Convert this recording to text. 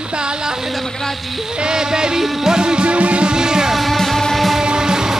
Hey baby, what are we doing here?